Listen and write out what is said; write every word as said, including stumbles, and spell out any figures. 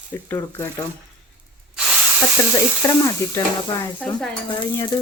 ഇട്ട് കൊടുക്കുക കേട്ടോ. അത്ര ഇത്ര മതി കേട്ടോ നമ്മളെ പായസം. അപ്പോൾ ഇനി അത്.